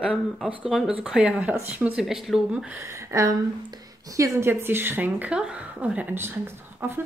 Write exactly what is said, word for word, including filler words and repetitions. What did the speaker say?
Ähm, ausgeräumt. Also Koya war das, ich muss ihn echt loben. Ähm, hier sind jetzt die Schränke. Oh, der eine Schrank ist noch offen.